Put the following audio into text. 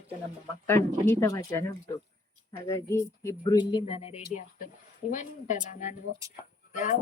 ನಮ್ಮ ಮಕ್ಕಳ ಪುನೀತ ಭಜನೆ ಉಂಟು. ಹಾಗಾಗಿ ಇಬ್ರು ಇಲ್ಲಿಂದಾನೆ ರೆಡಿ ಆಗ್ತಾರೆ. ಇವನ್ ಉಂಟಲ್ಲ, ನಾನು ಯಾವ.